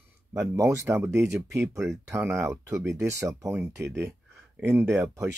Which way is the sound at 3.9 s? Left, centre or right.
Right.